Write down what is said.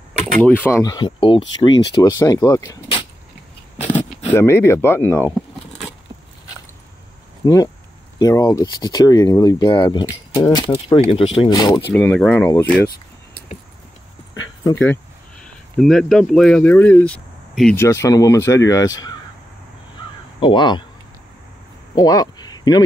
Louis found old screens to a sink. Look. There may be a button, though. Yeah, they're all, it's deteriorating really bad. But yeah, that's pretty interesting to know what's been in the ground all those years. Okay. In that dump layer, there it is. He just found a woman's head, you guys. Oh, wow. Oh, wow. You know how many